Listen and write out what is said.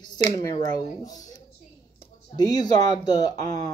Cinnamon rolls. These are the